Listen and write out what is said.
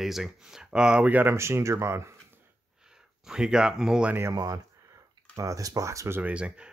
Amazing. We got a Machinedramon. We got Millenniummon. This box was amazing.